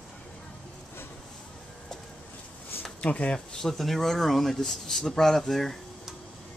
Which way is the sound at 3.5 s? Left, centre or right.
Centre.